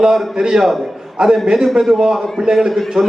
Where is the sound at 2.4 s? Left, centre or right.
Centre.